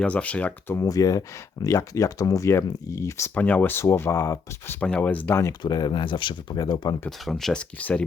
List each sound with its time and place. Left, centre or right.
0.0 s speech: centre
0.9 s speech: left
3.3 s speech: left
4.9 s speech: centre
5.3 s speech: left
5.6 s speech: left
6.6 s speech: left
7.3 s speech: centre
7.8 s speech: centre